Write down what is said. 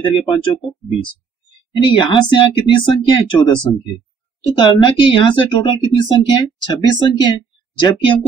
इधर के 5 को 20। यानी यहाँ से यहाँ कितनी संख्या है, 14 संख्या है। तो करना कि यहाँ से टोटल कितनी संख्या है, 26 संख्या है, जबकि हमको।